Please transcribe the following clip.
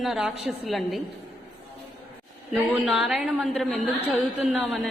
రాక్షసులండి. నువ్వు నారాయణ మంత్రం ఎందుకు చదువుతున్నావని.